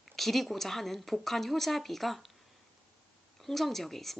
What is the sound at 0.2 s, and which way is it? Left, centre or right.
Speech, centre.